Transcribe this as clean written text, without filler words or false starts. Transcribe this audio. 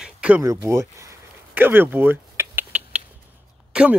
Come here, boy. Come here, boy. Come here.